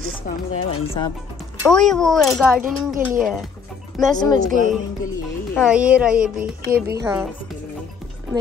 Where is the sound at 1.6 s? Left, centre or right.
Centre.